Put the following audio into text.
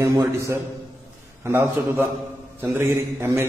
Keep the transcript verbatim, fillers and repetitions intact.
Reddy sir, and also to the Chandragiri M L A.